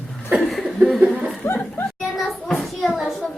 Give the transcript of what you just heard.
Я нас учила, щоб